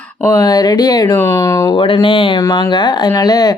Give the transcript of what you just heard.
Ready ஆகிடும் உடனே மாங்காய். அதனால்.